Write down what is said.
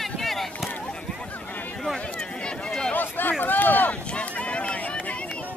Come on.